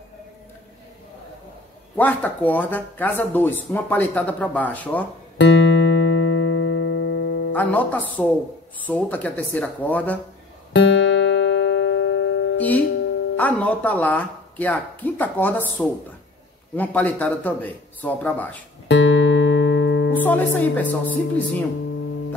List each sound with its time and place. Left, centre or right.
2.0 s speech: centre
5.4 s music: left
7.5 s speech: centre
10.7 s music: left
12.5 s music: centre
13.4 s speech: centre
18.9 s music: left
20.2 s speech: centre